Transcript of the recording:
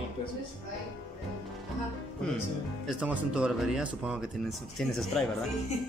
Pesos. Estamos en tu barbería, supongo que tienes spray, ¿verdad?